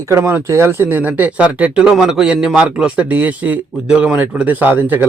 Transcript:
ఇక్కడ మనం చేయాల్సింది ఏంటంటే, సార్ టెట్లో మనకు ఎన్ని మార్కులు వస్తే డిఎస్సి ఉద్యోగం అనేటువంటిది సాధించగలం.